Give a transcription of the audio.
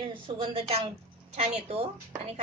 सुगंध छान येतो आणि.